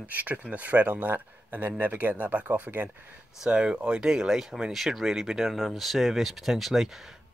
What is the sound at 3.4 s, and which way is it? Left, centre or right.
Speech, centre.